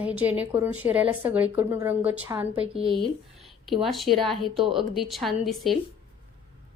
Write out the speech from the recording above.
जेणेकरून शिऱ्याला सगळीकडून रंग छानपैकी येईल किंवा शिरा आहे तो अगदी छान दिसेल.